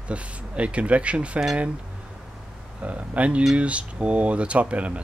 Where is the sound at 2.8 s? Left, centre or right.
Right.